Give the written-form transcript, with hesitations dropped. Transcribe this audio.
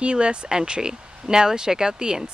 Keyless entry. Now let's check out the inside.